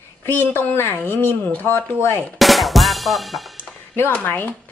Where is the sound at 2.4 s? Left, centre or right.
Centre.